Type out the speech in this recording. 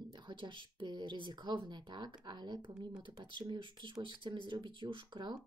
chociażby ryzykowne, tak? Ale pomimo to patrzymy już w przyszłość, chcemy zrobić już krok.